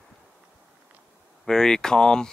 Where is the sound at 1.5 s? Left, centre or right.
Centre.